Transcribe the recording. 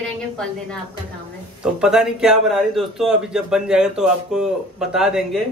रहेंगे, फल देना आपका काम है। तो पता नहीं क्या बना रही दोस्तों, अभी जब बन जाएगा तो आपको बता देंगे।